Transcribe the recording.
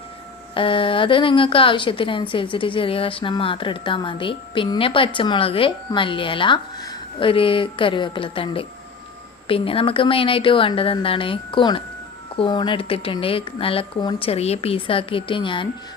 അത് നിങ്ങൾക്ക് ആവശ്യത്തിനനുസരിച്ചിട്ട് ചെറിയ കഷ്ണം മാത്രം എടുത്താൽ മതി. പിന്നെ പച്ചമുളക്, മല്ലിയില, ഒരു കറിവേപ്പിലത്തണ്ട്. പിന്നെ നമുക്ക് മെയിനായിട്ട് വേണ്ടത് എന്താണ്? കൂണ്. കൂൺ എടുത്തിട്ടുണ്ട്. നല്ല കൂൺ ചെറിയ പീസാക്കിയിട്ട് ഞാൻ